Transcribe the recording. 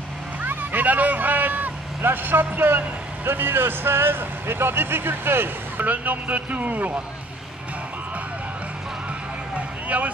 Et la Levrette, la championne 2016, est en difficulté. Le nombre de tours. Il y a